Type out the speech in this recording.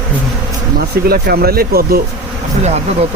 মাছিগুলা কামড়াইলে কত।